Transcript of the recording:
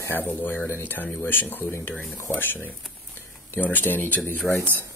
Have a lawyer at any time you wish, including during the questioning. Do you understand each of these rights?